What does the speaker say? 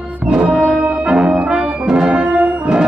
(no speech)